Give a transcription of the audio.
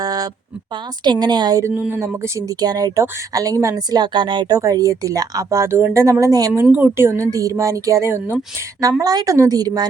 Past എങ്ങനെയായിരുന്നു എന്ന് നമുക്ക് ചിന്തിക്കാനായിട്ടോ അല്ലെങ്കിൽ മനസ്സിലാക്കാനായിട്ടോ കഴിയത്തില്ല. അപ്പോൾ അതുകൊണ്ട് നമ്മൾ മുൻകൂട്ടി ഒന്നും തീരുമാനിക്കാതെ ഒന്നും നമ്മളായിട്ടൊന്നും.